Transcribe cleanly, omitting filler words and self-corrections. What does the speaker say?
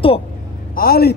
Ali.